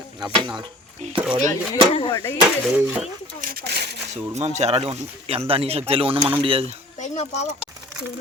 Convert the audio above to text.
அப்படின்னு நான். டேய். சரி மாம், யாராலையும் ஒன்றும் எந்த அணி சக்தியாலும் ஒன்றும் பண்ண முடியாது. பெரியம்மா பாவம்.